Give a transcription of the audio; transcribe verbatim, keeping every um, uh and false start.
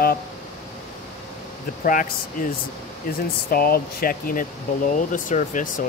Up. The Prox is, is installed, checking it below the surface, so